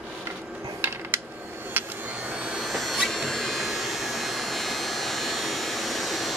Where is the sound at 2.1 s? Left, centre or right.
Centre.